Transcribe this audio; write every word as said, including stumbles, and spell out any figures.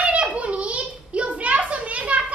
Ai nebunit? Eu vreau să merg.